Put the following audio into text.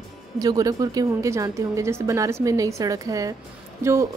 जो गोरखपुर के होंगे जानते होंगे, जैसे बनारस में नई सड़क है, जो।